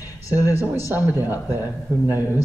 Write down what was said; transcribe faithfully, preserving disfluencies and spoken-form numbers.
So there's always somebody out there who knows.